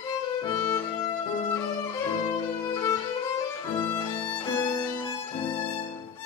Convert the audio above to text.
(no speech)